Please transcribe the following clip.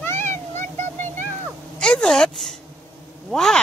Is it? Wow.